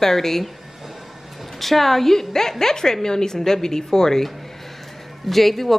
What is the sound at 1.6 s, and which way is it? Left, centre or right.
Speech, centre.